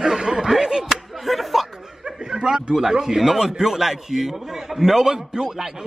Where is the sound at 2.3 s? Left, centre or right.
Right.